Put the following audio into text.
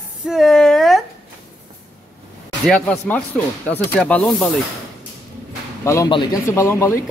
Ziad, was machst du? Das ist ja Ballon Balik. Ballon Balik. Kennst du Ballon Balik?